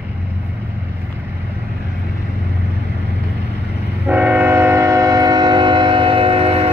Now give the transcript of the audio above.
(no speech)